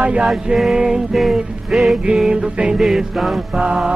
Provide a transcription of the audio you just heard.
A gente seguindo sem descansar.